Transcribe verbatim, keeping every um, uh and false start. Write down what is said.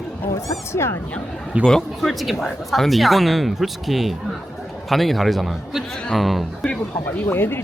어, 사치야 아니야? 이거요? 솔직히 말해봐. 아, 근데 이거는 솔직히 반응이 다르잖아. 그치. 어. 그리고 봐봐, 이거 애들이.